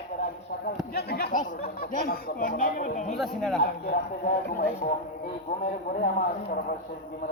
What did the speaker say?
বুঝাছি না। আজকে রাতে যায় ঘুমাইবো, এই ঘুমের ঘরে আমার সর্বশেষ।